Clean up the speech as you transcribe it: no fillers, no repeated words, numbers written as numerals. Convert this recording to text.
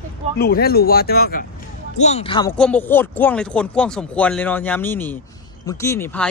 ຫຼູແທ້ຫຼູວ່າ ແຕ່ວ່າກະກວ້າງ ຖາມວ່າກວ້າງບໍ່? ໂຄດກວ້າງເລີຍທຸກຄົນ ກວ້າງສົມຄວນເລີຍເນາະ. ຍາມນີ້ນີ້ ມື້ກີ້ນີ້ພາ